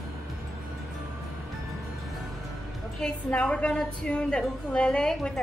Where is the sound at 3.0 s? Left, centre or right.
Centre.